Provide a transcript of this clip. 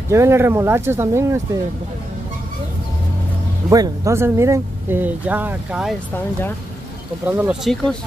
Llévenle remolachas también, Bueno, entonces miren, ya acá están ya comprando los chicos.